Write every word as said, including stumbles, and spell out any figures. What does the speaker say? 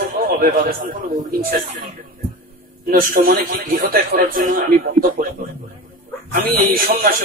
অবিবাদ সম্পন্ন ও হিংসা সম্পন্ন। নষ্ট মানে কি? গৃহত্যাগ করার জন্য আমি বদ্ধপরিকর। আমি এই সন্ন্যাসী।